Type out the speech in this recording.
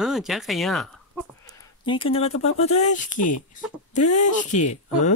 うん、じゃあかや。ねえくんのことパパ大好き。大好き。う。